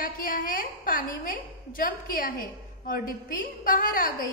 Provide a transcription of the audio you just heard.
क्या किया है? पानी में जंप किया है और डिप्पी बाहर आ गई।